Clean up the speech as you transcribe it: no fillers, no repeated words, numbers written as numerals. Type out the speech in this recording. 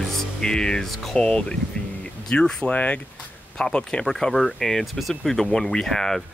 Is called the GearFlag pop-up camper cover, and specifically the one we have.